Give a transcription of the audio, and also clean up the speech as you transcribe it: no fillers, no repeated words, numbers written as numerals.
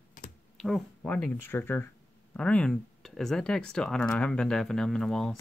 Oh, Winding Constrictor. I don't even... Is that deck still... I don't know. I haven't been to FNM in a while.